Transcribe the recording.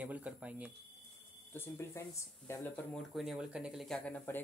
Enable कर पाएंगे। तो simple friends, developer mode को इनेबल करने के लिए क्या करना पड़ेगा।